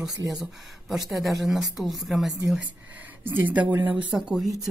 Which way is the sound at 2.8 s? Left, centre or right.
Right.